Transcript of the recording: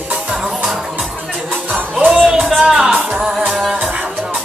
Onda!